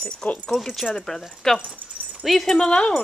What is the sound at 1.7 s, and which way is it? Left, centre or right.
Dog, centre.